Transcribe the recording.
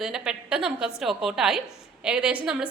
തന്നെ പെട്ടെന്ന് നമുക്കത് സ്റ്റോക്ക് ഔട്ടായി. ഏകദേശം നമ്മൾ